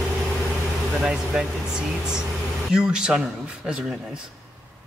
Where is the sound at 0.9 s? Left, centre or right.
Centre.